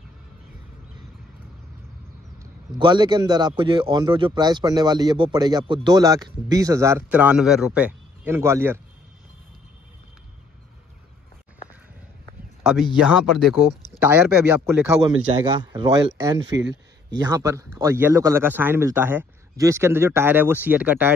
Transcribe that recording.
ग्वालियर के अंदर आपको जो ऑन रोड जो प्राइस पड़ने वाली है वो पड़ेगी आपको 2,20,093 रुपये इन ग्वालियर। अभी यहाँ पर देखो टायर पे अभी आपको लिखा हुआ मिल जाएगा रॉयल एनफील्ड यहाँ पर, और येलो कलर का साइन मिलता है। जो इसके अंदर जो टायर है वो सीएट का टायर।